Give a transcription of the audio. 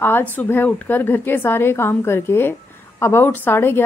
आज सुबह उठकर घर के सारे काम करके अबाउट 11:30।